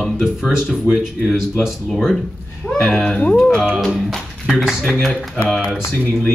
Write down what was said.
The first of which is Bless the Lord, and here to sing it, singing lead.